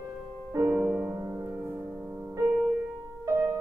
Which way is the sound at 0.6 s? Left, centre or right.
Centre.